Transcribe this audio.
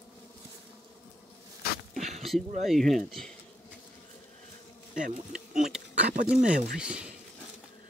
Segura aí, gente. É muita, muita capa de mel, viu?